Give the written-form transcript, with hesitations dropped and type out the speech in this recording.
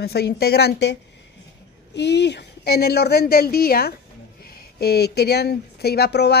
Soy integrante y en el orden del día se iba a aprobar.